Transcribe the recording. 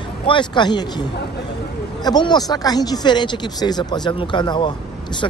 Olha esse carrinho aqui. É bom mostrar carrinho diferente aqui pra vocês, rapaziada, no canal, ó. Isso